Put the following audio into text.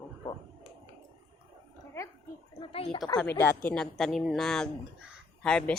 Opo. Dito na tayo. Dito kami dati nagtanim, nag-harvest.